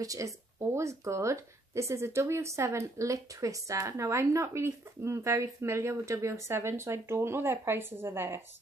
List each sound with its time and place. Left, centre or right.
0.0 s speech: right